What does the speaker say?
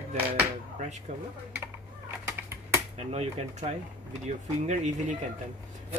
The brush cover, and now you can try with your finger, easily can turn.